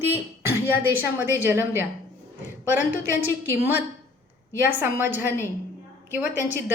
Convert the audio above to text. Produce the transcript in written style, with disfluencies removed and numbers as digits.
ती या देशामध्ये जन्मल्या, परंतु त्यांची किंमत या समाजाने किंवा त्यांची.